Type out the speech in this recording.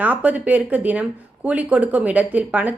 40 பேருக்கு தினம் கூலி கொடுக்கும் இடத்தில் பண.